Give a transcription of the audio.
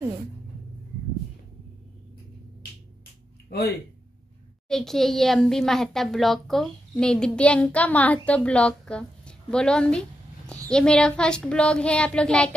ओए। देखिए ये अम्बी महता ब्लॉग को नहीं, दिव्यांका महतो ब्लॉग का। बोलो अम्बी, ये मेरा फर्स्ट ब्लॉग है, आप लोग लाइक।